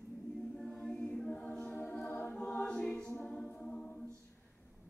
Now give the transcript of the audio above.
Mirna i blažena božićna noć.